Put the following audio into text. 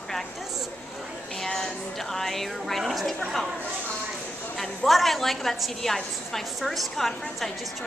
Practice, and I write a newspaper column. And what I like about CDI, this is my first conference. I just joined.